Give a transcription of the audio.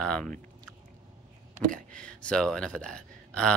Okay, so enough of that.